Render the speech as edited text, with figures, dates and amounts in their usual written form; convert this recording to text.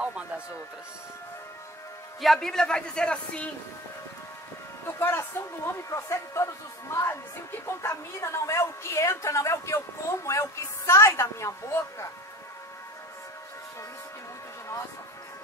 Uma das outras. E a Bíblia vai dizer assim: do coração do homem procede todos os males, e o que contamina não é o que entra, não é o que eu como, é o que sai da minha boca. Por isso que muitos de nós sofremos.